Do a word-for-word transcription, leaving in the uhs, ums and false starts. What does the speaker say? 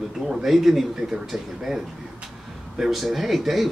The door, they didn't even think they were taking advantage of you. They were saying, hey, Dave,